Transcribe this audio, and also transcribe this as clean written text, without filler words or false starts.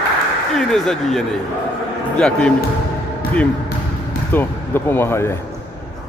І не задіяний. Дякуємо тим, хто допомагає.